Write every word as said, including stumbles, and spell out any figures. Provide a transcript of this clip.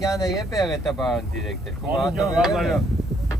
Յանը երբ է եղել տպարան դիրեկտոր։ Մանուկյան Ղազարյան։